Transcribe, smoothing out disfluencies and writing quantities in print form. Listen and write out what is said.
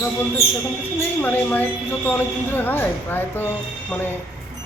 বলতে সেরকম কিছু নেই, মানে মায়ের পুজো তো অনেক দিন ধরে হয়, প্রায় তো মানে।